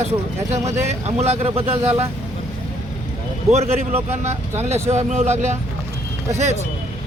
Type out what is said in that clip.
असो, याच्यामध्ये आमूलाग्र बदल झाला. गोरगरीब लोकांना चांगल्या सेवा मिळू लागल्या. तसेच.